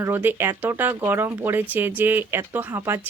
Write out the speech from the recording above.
রোদে এতটা গরম পড়েছে যে এত হাঁপাচ্ছি।